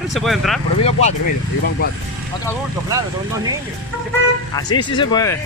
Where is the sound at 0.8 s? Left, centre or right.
Left.